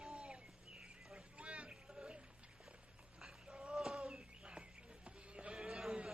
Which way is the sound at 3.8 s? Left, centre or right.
Centre.